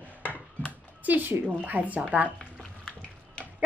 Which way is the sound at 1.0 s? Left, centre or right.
Right.